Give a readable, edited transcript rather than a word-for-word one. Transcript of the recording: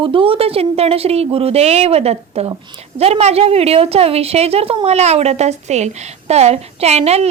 अवधूत चिंतन श्री गुरुदेव दत्त. जर माझ्या व्हिडिओचा विषय जर तुम्हाला आवडत असेल तर चॅनल.